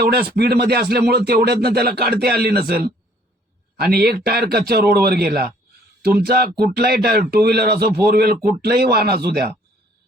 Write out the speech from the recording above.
एवढ्या स्पीडमध्ये असल्यामुळं तेवढ्यातनं त्याला काढते आली नसेल आणि एक टायर कच्च्या रोडवर गेला. तुमचा कुठलाही tyre, two wheeler असो, फोर व्हीलर, कुठलंही वाहन असू द्या.